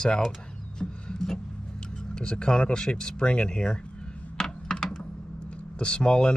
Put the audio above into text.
Out. There's a conical shaped spring in here. The small end